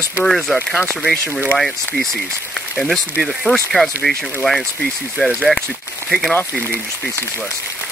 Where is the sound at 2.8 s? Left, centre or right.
Centre.